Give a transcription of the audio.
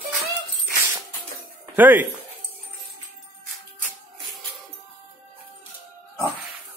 Hei.